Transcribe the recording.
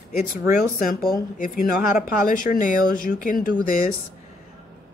It's real simple. If you know how to polish your nails, you can do this.